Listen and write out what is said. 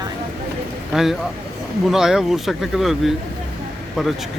Yani bunu aya vursak ne kadar bir para çıkıyor?